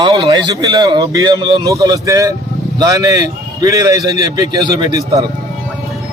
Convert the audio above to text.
మామూలు రైస్ బియ్యంలో నూకలు వస్తే దాన్ని పీడీ రైస్ అని చెప్పి కేసులు పెట్టిస్తారు.